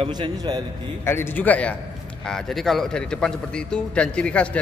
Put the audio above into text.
Lampu seinnya sudah LED. LED juga ya. Nah, jadi kalau dari depan seperti itu, dan ciri khas dari